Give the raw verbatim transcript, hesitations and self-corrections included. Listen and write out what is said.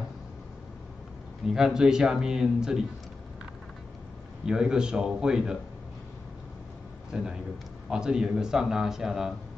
你看最下面这里有一个手绘的，在哪一个？啊，这里有一个上拉下拉。